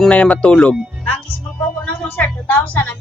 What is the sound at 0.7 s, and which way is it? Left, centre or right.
Music, centre.